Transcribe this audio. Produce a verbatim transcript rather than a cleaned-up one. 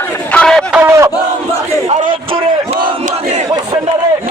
জোরে বলো, আরো জোরে। ওই সেন্টারে।